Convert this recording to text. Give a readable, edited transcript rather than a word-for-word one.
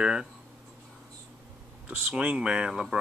The swing man, LeBron.